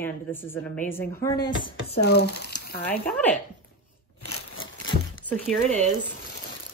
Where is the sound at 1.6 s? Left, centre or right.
Left.